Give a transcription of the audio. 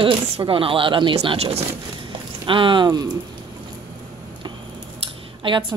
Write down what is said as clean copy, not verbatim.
We're going all out on these nachos. I got some.